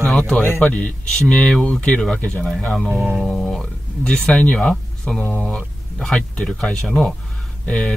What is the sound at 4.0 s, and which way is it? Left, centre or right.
Speech, centre.